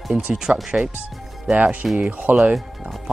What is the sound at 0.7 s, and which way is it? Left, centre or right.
Speech, right.